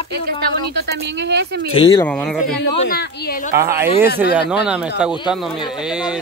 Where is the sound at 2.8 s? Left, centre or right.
Left.